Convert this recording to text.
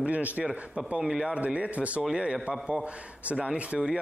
Približno 4,5 milijarde let, vesolje je pa po sedanjih teorijah.